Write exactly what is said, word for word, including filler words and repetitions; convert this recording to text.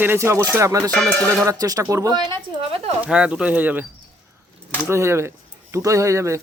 এনেছি, অবশ্যই আপনাদের সামনে তুলে ধরার চেষ্টা করব। হবে তো? হ্যাঁ, দুটোই হয়ে যাবে, দুটোই হয়ে যাবে, দুটোই হয়ে যাবে।